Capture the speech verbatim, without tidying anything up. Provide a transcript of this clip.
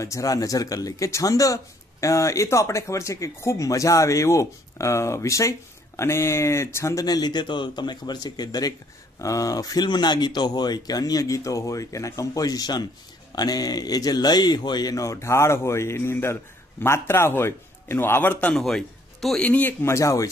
જરા નજર કરી લઈએ કે છંદ એ તો આપણે ખબર છે કે ખૂબ મજા આવે એવો વિષય, અને છંદને લીધે તો તમને ખબર છે કે દરેક ફિલ્મના ગીતો હોય કે અન્ય ગીતો હોય કે એના કમ્પોઝિશન અને એ જે લય હોય, એનો ઢાળ હોય, એની અંદર માત્રા હોય, એનું આવર્તન હોય, તો એની એક મજા હોય.